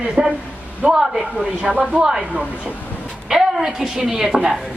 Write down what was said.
Bizden dua bekliyor inşallah. Dua edin onun için. Er kişi niyetine.